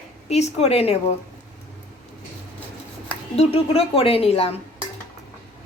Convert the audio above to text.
Piece করে নেব। দু টুকরো করে নিলাম।